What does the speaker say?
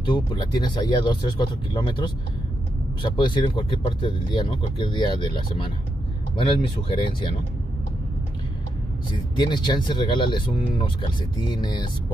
Tú pues la tienes ahí a 2, 3, 4 kilómetros. O sea, puedes ir en cualquier parte del día, ¿no? Cualquier día de la semana. Bueno, es mi sugerencia, ¿no? Si tienes chance, regálales unos calcetines.